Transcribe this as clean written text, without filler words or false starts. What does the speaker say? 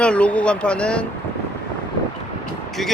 로고 간판은 규격.